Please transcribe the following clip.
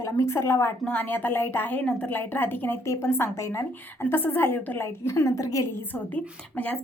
त्याला मिक्सरला वाटणं आणि आता लाईट आहे, नंतर लाईट राहते की नाही ते पण सांगता येणार नाही. आणि तसंच झाले होतं, लाईट नंतर गेलेलीच होती. म्हणजे आज.